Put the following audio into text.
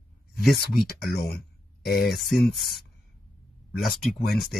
This week alone, since last week Wednesday.